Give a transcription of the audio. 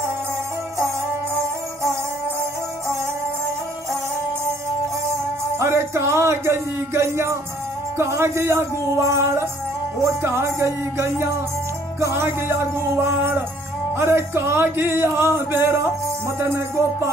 अरे कहाँ गई गैया, कहाँ गया गुवाड़, वो कहाँ गई गैया, कहाँ गया गुवाड़, अरे कहाँ गया मेरा मदन गोपाल।